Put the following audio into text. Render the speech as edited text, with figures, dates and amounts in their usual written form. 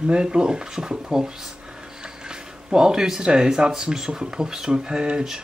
Made little Suffolk Puffs. What I'll do today is add some Suffolk Puffs to a page.